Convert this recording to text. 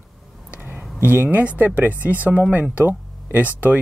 Y en este preciso momento estoy